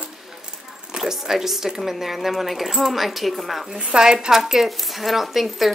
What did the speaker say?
I just stick them in there, and then when I get home, I take them out. In the side pockets, I don't think there's